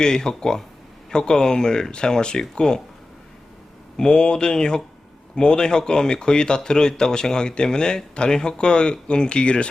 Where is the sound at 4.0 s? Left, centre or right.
Centre.